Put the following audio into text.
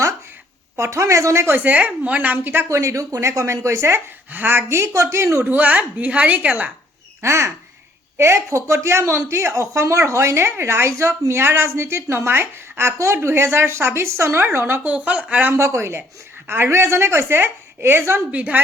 প্ৰথম এজনে কৈছে, মই নামকেইটা কৈ নিদিওঁ কোনে কমেণ্ট কৰিছে, হাগি কটি নোধোৱা বিহাৰী কেলা, হা, এই ফকতীয়া মন্ত্ৰী অসমৰ হয়নে? ৰাইজক মিয়া ৰাজনীতিত নমাই আকৌ 2026 চনৰ ৰণকৌশল আৰম্ভ কৰিলে। আৰু এজনে কৈছে, এইজন বিধায়ক।